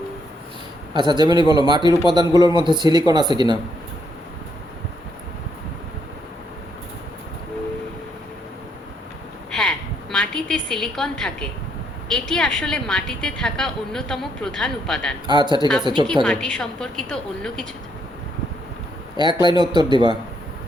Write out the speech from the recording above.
আচ্ছা জেমিনি, বলো মাটির উপাদানগুলোর মধ্যে সিলিকন আছে কিনা? হ্যাঁ, মাটিতে সিলিকন থাকে। এটি আসলে মাটিতে থাকা অন্যতম প্রধান উপাদান। আচ্ছা ঠিক আছে, চুপ থাকো। আপনি কি মাটি সম্পর্কিত অন্য কিছু? এক লাইনে উত্তর দিবা।